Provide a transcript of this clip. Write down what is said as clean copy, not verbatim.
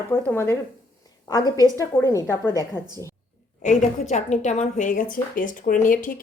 তারপরে তোমাদের আগে পেস্টটা করে নিই, তারপরে দেখাচ্ছি। এই দেখো চাটনিটা আমার হয়ে গেছে, পেস্ট করে নিয়ে ঠিক।